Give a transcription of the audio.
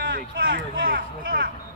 He makes beer, he makes liquor.